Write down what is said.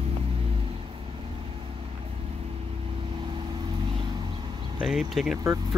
Babe taking it for a